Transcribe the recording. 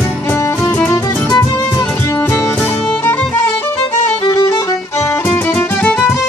(no speech)